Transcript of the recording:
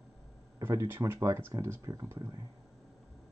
If I do too much black, it's going to disappear completely.